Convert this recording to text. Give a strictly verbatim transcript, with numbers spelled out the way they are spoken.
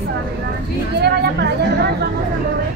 Si quiere vaya para allá atrás, vamos a mover.